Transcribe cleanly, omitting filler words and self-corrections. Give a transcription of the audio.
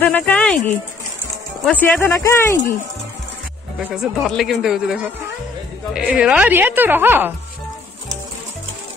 ଧନ କାହିଁକି ମୋ ସିଆ ଧନ କାହିଁକି? ଦେଖ, ସେ ଧରିଲେ କେମିତି ହଉଛି ଦେଖ। ରହ ରିୟା, ତୁ ରହ।